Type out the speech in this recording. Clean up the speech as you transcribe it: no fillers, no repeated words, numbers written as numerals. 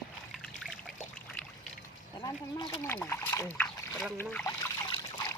แต่ร้านทำมาก็มาน่ะ กำลังมา